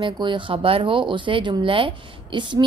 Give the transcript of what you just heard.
में कोई ख़बर हो उसे जुमला इस्मी।